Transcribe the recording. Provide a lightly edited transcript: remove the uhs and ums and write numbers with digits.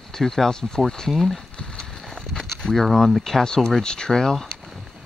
2014. We are on the Castle Ridge Trail.